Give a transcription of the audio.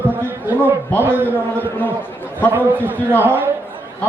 থাকি, কোনোভাবে যেন আমাদের কোনো ফাটল সৃষ্টি না হয়।